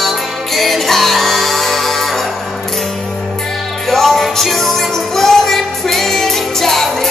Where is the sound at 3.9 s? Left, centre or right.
Centre.